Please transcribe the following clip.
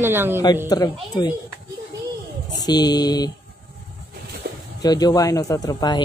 Na lang yun eh. Heartthrob to eh. Si Jojo Wino totropahin.